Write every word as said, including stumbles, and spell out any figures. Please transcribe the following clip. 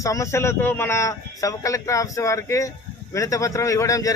సమస్యలతో మన sub collector office వారికి వినతిపత్రం ఇవ్వడం జరిగింది.